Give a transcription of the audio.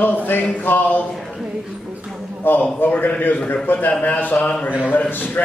Little thing called, oh, what we're going to do is we're going to put that mass on, we're going to let it stretch.